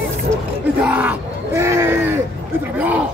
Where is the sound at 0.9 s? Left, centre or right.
Centre.